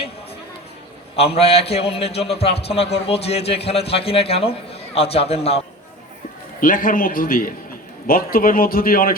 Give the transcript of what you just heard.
আমরা একে অন্যের জন্য প্রার্থনা করব, যে যেখানে থাকি না কেন, আর যাদের নাম লেখার মধ্য দিয়ে, বক্তব্যের মধ্য দিয়ে অনেক।